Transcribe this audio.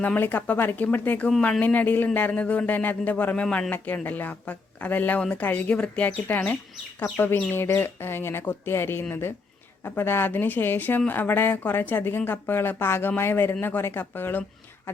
നമ്മൾ ഈ കപ്പ പറിക്കുമ്പോഴത്തേക്കും മണ്ണിനടിയിൽ ഉണ്ടായിരുന്നത് കൊണ്ട് തന്നെ അതിന്റെ പുറമെ മണ്ണൊക്കെ ഉണ്ടല്ലോ. അപ്പം അതെല്ലാം ഒന്ന് കഴുകി വൃത്തിയാക്കിയിട്ടാണ് കപ്പ പിന്നീട് ഇങ്ങനെ കൊത്തി അരിയുന്നത്. അപ്പോൾ അതിന് ശേഷം അവിടെ കുറച്ചധികം കപ്പകൾ പാകമായി വരുന്ന കുറേ കപ്പകളും.